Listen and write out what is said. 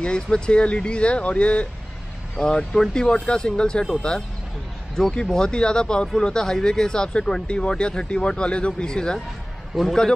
ये इसमें 6 LEDs हैं और ये 20 वाट का सिंगल सेट होता है, जो कि बहुत ही ज़्यादा पावरफुल होता है। हाईवे के हिसाब से 20 वाट या 30 वाट वाले जो पीसेज हैं उनका जो।